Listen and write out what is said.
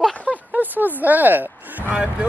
What mess was that? I feel